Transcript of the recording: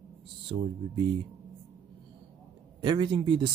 So it would be everything be the